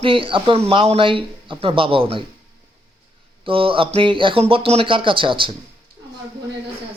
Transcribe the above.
আপনার মাও নাই, আপনার বাবাও নাই, তো আপনি এখন বর্তমানে কার কাছে আছেন? আমার বোনের কাছে।